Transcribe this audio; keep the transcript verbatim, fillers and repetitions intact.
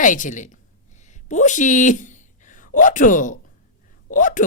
এই ছেলে, পুষি, ওঠো ওঠো।